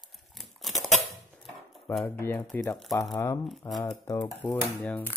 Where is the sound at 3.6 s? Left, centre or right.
Left.